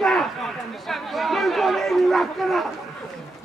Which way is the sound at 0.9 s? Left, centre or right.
Centre.